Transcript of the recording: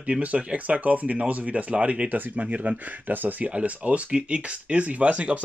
Den müsst ihr euch extra kaufen, genauso wie das Ladegerät. Das sieht man hier dran, dass das hier alles ausgeixt ist. Ich weiß nicht, ob es